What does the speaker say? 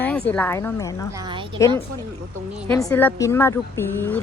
งสิหลายเนาะแม่เนาะ หลายจะ เห็น มาคนตรงนี้ เห็นศิลปินมาทุกปี